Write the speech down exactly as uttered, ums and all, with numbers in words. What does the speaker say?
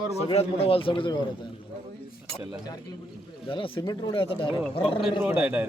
सगळ्यात मोठा वालसावळीचा व्यवहार होता. ज्याला सिमेंट रोड आहे आता direct. Concrete road आहे डायरेक्ट.